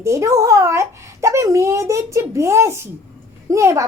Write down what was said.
মেয়েদেরও হয়, তবে মেয়েদের চেয়ে বেশি। নে বাবা।